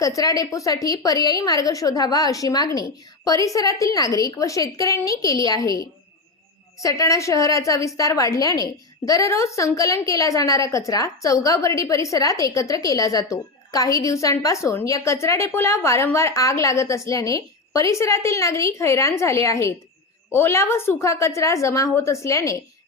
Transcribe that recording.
कचरा डेपोसाठी पर्यायी मार्ग शोधावा अशी मागणी परिसरातील नागरिक व शेतकऱ्यांनी केली आहे. सटाणा शहराचा विस्तार वाढल्याने दररोज संकलन केला जाणारा कचरा चौगाव बर्डी परिसरात एकत्र केला जातो. काही दिवसांपासून या कचरा डेपोला वारंवार आग लागत असल्याने परिसरातील नागरिक हैराण झाले आहेत. ओला व सुका कचरा जमा होत असल्याने.